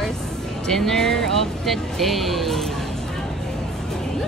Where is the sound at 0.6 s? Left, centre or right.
Centre.